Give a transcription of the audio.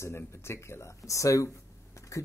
In particular. So could